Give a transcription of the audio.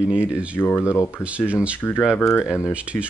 You need is your little precision screwdriver, and there's two